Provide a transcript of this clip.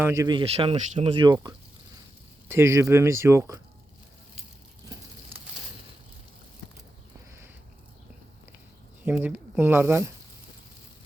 Önce bir yaşanmışlığımız yok. Tecrübemiz yok. Şimdi bunlardan.